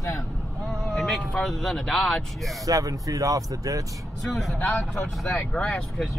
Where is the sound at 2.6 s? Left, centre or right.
Right.